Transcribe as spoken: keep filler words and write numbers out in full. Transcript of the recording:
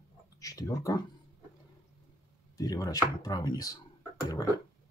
Четверка. Переворачиваем правый низ. Первая.